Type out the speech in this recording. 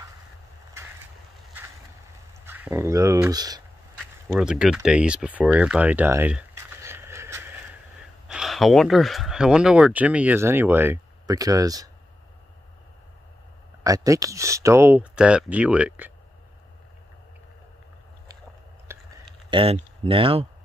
Well, those were the good days before everybody died. I wonder where Jimmy is anyway, because I think he stole that Buick. And now